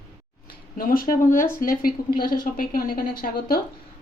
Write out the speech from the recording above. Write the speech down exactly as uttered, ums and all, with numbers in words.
নমস্কার বন্ধুরা, সিলেট কুকিং ক্লাসে সবাইকে অনেক অনেক স্বাগত।